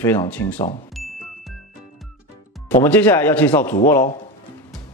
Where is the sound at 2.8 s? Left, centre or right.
Centre.